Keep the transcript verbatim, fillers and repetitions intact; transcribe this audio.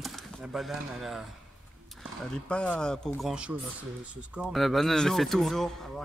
La banane, elle a... Elle n'est pas pour grand chose, ce, ce score. La banane, elle fait tout. Toujours avoir.